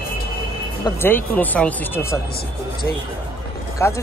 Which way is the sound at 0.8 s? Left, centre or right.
Centre.